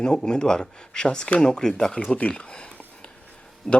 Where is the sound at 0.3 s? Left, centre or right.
Centre.